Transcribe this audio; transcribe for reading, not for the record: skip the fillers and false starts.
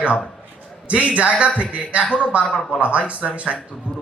হবে। যেই জায়গা থেকে এখনো বারবার বলা হয় ইসলামী সাহিত্য।